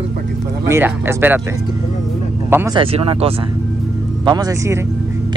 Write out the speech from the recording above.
Mira, espérate. Vamos a decir una cosa. Vamos a decir que